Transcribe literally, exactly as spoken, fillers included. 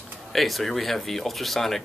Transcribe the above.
Hey, so here we have the ultrasonic